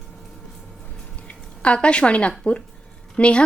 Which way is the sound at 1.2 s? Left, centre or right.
Left.